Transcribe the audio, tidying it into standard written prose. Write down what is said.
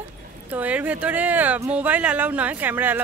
তো এর ভেতরে মোবাইল অ্যালাউ নয়, ক্যামেরা অ্যালাউ।